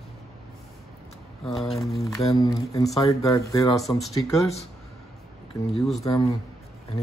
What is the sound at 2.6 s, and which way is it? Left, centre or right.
Speech, centre.